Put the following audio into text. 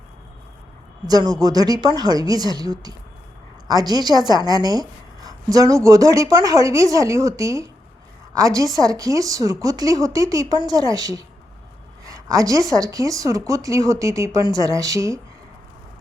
जणू गोधडी पण हळवी झाली होती. आजीच्या जाण्याने जणू गोधडी पण हळवी झाली होती. आजीसारखी सुरकुतली होती ती पण जराशी. आजीसारखी सुरकुतली होती ती पण जराशी.